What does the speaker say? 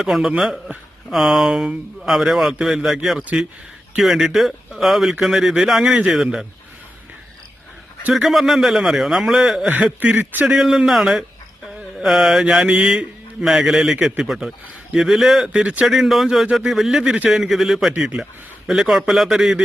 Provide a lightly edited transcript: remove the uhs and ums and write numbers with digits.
കൊണ്ടുവന്ന് അവരെ വളർത്തി വലുതാക്കി ഇറച്ചിക്ക് വേണ്ടിയിട്ട് വിൽക്കുന്ന രീതിയിൽ അങ്ങനെയും ചെയ്തിട്ടുണ്ടായിരുന്നു. ചുരുക്കം പറഞ്ഞാൽ എന്തായാലും നമ്മൾ തിരിച്ചടികളിൽ നിന്നാണ് ഞാൻ ഈ മേഖലയിലേക്ക് എത്തിപ്പെട്ടത്. ഇതിൽ തിരിച്ചടി ഉണ്ടോ എന്ന് ചോദിച്ചാൽ വലിയ തിരിച്ചടി എനിക്കിതിൽ പറ്റിയിട്ടില്ല. വലിയ കുഴപ്പമില്ലാത്ത രീതിയിൽ.